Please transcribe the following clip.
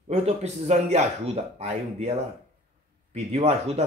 Hoje eu estou precisando de ajuda. Aí um dia ela pediu ajuda.